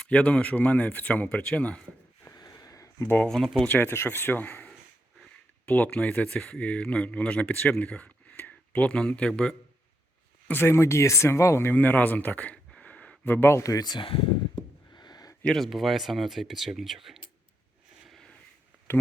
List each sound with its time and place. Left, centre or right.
0.0 s speech: centre
2.2 s a sound: left
3.2 s speech: centre
3.7 s speech: left
10.5 s speech: left
12.7 s a sound: centre
13.6 s a sound: left
15.4 s speech: centre
18.9 s speech: left